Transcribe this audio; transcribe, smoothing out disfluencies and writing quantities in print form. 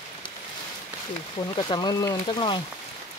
ถืกฝนก็จะเมินๆ จักหน่อย